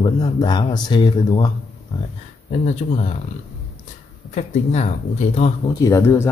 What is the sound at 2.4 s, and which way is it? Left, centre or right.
Speech, left.